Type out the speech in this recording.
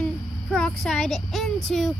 Peroxide into